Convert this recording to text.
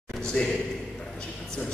Presenti, partecipazione.